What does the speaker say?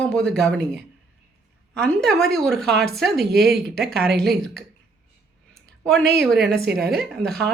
போது கவனிங்க. அந்த மாதிரி ஒரு ஹார்ஸ் அந்த ஏரிக்கிட்ட கரையில் இருக்குது. உடனே இவர் என்ன செய்கிறாரு, அந்த.